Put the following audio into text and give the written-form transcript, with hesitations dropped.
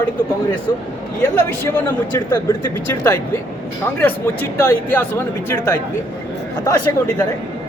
ಮಾಡಿದ್ದು ಕಾಂಗ್ರೆಸ್ಸು. ಈ ಎಲ್ಲ ವಿಷಯವನ್ನು ಬಿಚ್ಚಿಡ್ತಾ ಇದ್ವಿ. ಕಾಂಗ್ರೆಸ್ ಮುಚ್ಚಿಟ್ಟ ಇತಿಹಾಸವನ್ನು ಬಿಚ್ಚಿಡ್ತಾ ಇದ್ವಿ. ಹತಾಶೆಗೊಂಡಿದ್ದಾರೆ.